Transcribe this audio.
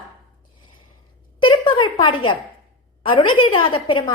திருப்புகழ் பாடிய அருணகிரிநாத பெருமான்.